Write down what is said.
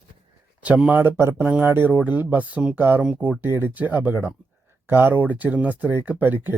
ചെമ്മാട് പരപ്പനങ്ങാടി റോഡിൽ ബസ്സും കാറും കൂട്ടിയിടിച്ച് അപകടം. കാർ ഓടിച്ചിരുന്ന സ്ത്രീക്ക് പരിക്കേറ്റു.